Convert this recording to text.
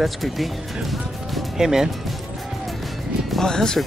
That's creepy. Hey, man. Oh, those are